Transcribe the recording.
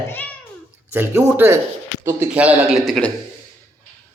चल की उठ. तो ते खेळायला लागले तिकडे.